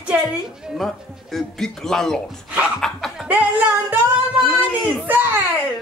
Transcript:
Jerry. Na a big landlord. The landlord man himself.